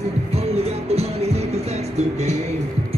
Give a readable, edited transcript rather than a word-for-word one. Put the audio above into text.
Only got the money, hey, 'cause that's the game.